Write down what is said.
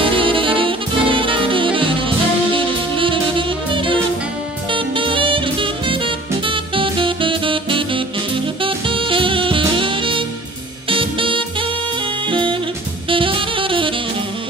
(no speech)